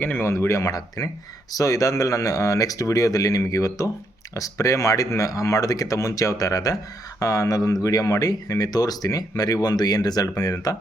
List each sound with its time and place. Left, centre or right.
0.0 s speech: left
0.3 s speech: left
0.6 s speech: left